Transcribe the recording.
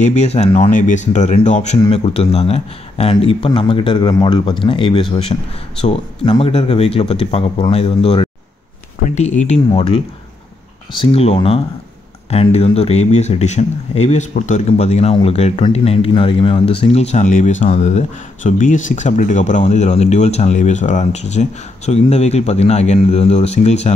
ABS and நான் ஏபிஎஸ்ன்ற ரெண்டு ஆப்ஷனுமே கொடுத்துருந்தாங்க. அண்ட் இப்போ நம்மக்கிட்ட இருக்கிற மாடல் பார்த்திங்கன்னா ABS version. So நம்மக்கிட்ட இருக்க வெஹிக்கிளை பற்றி பார்க்க போகிறோம்னா இது வந்து ஒரு 2018 model, single owner, and இது வந்து ஒரு ABS edition. ABS பொறுத்த வரைக்கும் பார்த்தீங்கன்னா உங்களுக்கு 2019 வரைக்குமே வந்து single channel ABS தான் வந்தது. ஸோ BS6 அப்டேட்டுக்கு அப்புறம் வந்து இதில் வந்து dual channel ABS வர ஆரம்பிச்சிருச்சு. ஸோ இந்த வெஹிக்கிள் பார்த்தீங்கன்னா அகைன் இது வந்து ஒரு சிங்கிள் சேனல்.